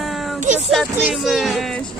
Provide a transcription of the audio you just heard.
Çok tatlıymış.